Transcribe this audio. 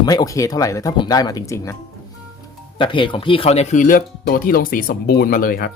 ไม่โอเคเท่าไหร่เลยถ้าผมได้มาจริงๆนะ แต่เพจของพี่เขาเนี่ยคือเลือกตัวที่ลงสีสมบูรณ์มาเลยครับ